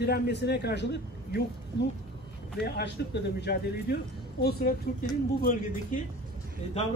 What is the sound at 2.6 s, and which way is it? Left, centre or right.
A man's voice, left.